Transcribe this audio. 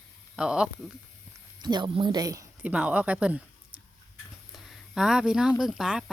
เอาออก เดี๋ยวมื้อใดสิมาเอาออกให้เพิ่น พี่น้องเบิ่งปลา